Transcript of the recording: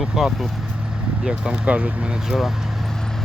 Хату, як там кажуть менеджера.